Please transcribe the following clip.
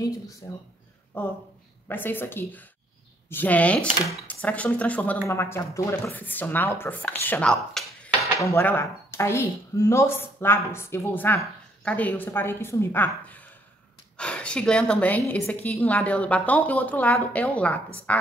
Gente do céu. Ó, vai ser isso aqui. Gente, será que estou me transformando numa maquiadora profissional? Professional. Vambora lá. Aí, nos lábios, eu vou usar... Cadê? Eu separei aqui e sumiu. Ah, Sheglam também. Esse aqui, um lado é o batom e o outro lado é o lápis.